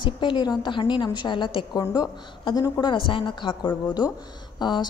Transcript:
ಸಿಪ್ಪೆಯಲ್ಲಿರುವಂಥ ಹಣ್ಣಿನ ಅಂಶ ಎಲ್ಲ ತೆಕ್ಕೊಂಡು ಅದನ್ನು ಕೂಡ ರಸಾಯನಕ್ಕೆ ಹಾಕ್ಕೊಳ್ಬೋದು.